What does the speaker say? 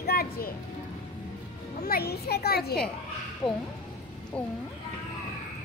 가지. 엄마 이 세 가지. 이렇게 뽕, 뽕.